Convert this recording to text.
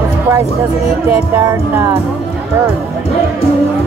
I'm surprised he doesn't eat that darn bird.